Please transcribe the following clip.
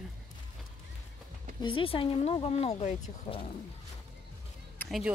Здесь они много-много этих идет.